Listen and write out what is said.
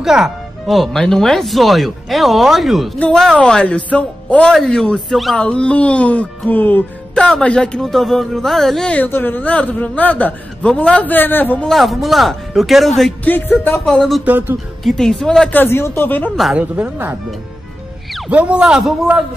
Lugar. Oh, mas não é zóio, é olhos. Não é olhos, são olhos, seu maluco. Tá, mas já que não tô vendo nada ali, não tô vendo nada, não tô vendo nada. Vamos lá ver, né? Vamos lá, vamos lá. Eu quero ver o que que você tá falando tanto que tem em cima da casinha, eu não tô vendo nada, eu tô vendo nada. Vamos lá, vamos lá.